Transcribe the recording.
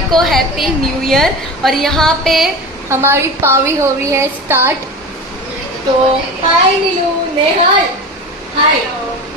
को happy new year. और यहाँ पे हमारी पावी हो रही है स्टार्ट। तो हाय नीलू, नेहाल हाय।